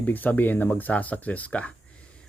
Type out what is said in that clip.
Ibig sabihin na magsasucess ka.